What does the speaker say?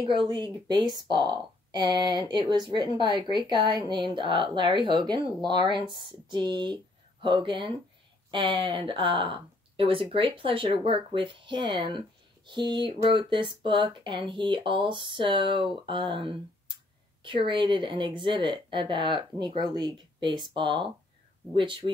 Negro League Baseball. And it was written by a great guy named Larry Hogan, Lawrence D. Hogan. And it was a great pleasure to work with him. He wrote this book, and he also curated an exhibit about Negro League Baseball, which we